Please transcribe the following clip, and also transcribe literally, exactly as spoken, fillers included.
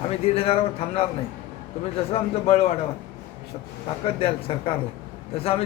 आम्ही दीड हजारावर थांबणार नाही. तुम्ही जसं आमचं बळ वाढवाल, ताकद द्याल सरकारला, तसं आम्ही.